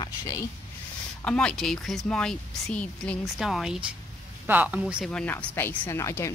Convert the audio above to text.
Actually, I might do, because my seedlings died, but I'm also running out of space and I don't